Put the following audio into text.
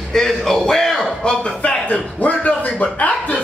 Is aware of the fact that we're nothing but actors.